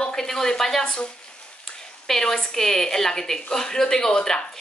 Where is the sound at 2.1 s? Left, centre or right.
Centre.